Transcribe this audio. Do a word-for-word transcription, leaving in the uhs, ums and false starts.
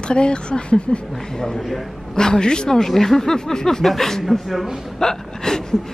Traverse. On va juste manger. Merci, merci à vous.